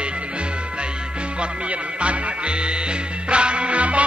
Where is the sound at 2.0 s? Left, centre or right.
Right.